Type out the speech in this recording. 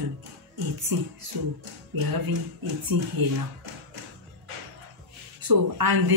To 18. So we are having 18 here now. So and the